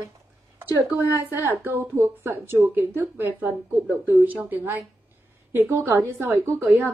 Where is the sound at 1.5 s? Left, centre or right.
Right.